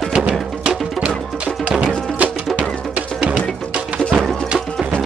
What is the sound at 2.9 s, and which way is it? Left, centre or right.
Music, right.